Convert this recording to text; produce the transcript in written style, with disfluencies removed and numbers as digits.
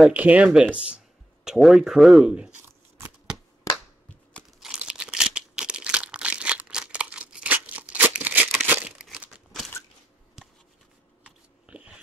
A canvas, Torey Krug.